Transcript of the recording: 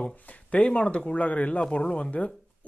தேய்மானத்துக்கு உள்ளாகிற எல்லா பொருளும் வந்து